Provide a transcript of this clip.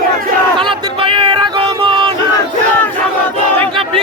সালাউদ্দিন ভাইয়ের আগমন।